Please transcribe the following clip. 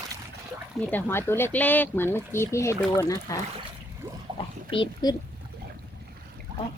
มีแต่หอยตัวเล็กๆ เหมือนเมื่อกี้ที่ให้ดูนะคะ ไปปีนขึ้น ไป